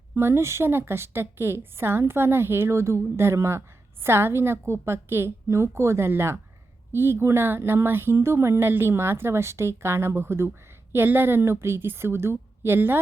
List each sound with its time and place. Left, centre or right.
0.2 s speech: right